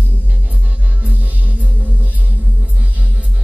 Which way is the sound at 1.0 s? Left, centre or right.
Right.